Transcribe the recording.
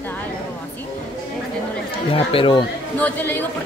Algo así, no le está Ya, pero... No, yo le digo porque